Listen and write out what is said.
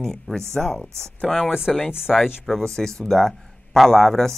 Results. Então é um excelente site para você estudar palavras.